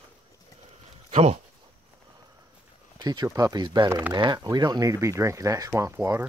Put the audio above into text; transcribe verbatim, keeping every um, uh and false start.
Come on. Teach your puppies better than that. We don't need to be drinking that swamp water.